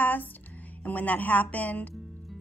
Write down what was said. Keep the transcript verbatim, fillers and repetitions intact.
And when that happened,